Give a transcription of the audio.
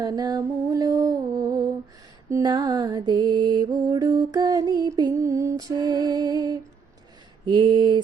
నా దేవుడు కనిపించే. ఏ.